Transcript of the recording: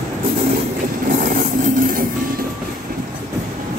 (no speech)